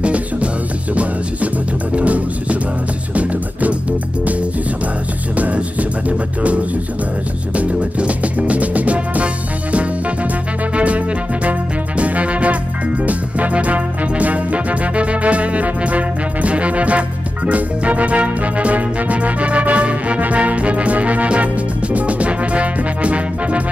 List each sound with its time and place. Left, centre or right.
0.0 s music: right
2.0 s music: right
5.3 s music: right
12.0 s music: right